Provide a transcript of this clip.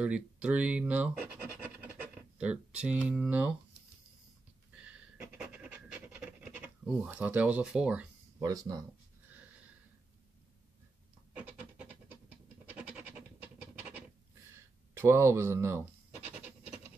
33, no. 13, no. Ooh, I thought that was a 4, but it's not. 12 is a no.